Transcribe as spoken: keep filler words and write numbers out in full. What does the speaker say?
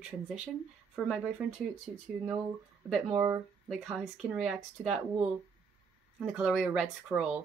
Transition for my boyfriend to, to, to know a bit more like how his skin reacts to that wool, and the colorway Red Scroll.